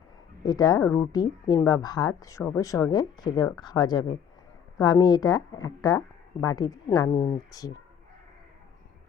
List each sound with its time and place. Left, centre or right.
0.4 s a woman's voice: centre